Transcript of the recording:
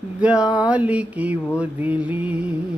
గాలికి వదిలి.